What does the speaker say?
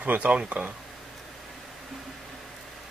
보면 싸우니까.